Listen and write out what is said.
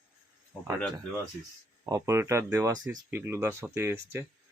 Operator Debashis. Operator Debashis পিকলুদার সাথে এসছে।